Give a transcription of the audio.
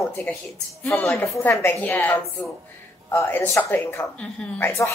Would take a hit from like a full-time banking income to an instructor income, right? So.